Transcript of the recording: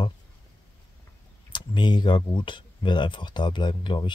Mega gut. Werden einfach da bleiben, glaube ich.